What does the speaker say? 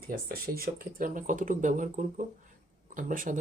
আছে, সেই সব ক্ষেত্রে আমরা কতটুকু ব্যবহার করব? আমরা সাধারণত।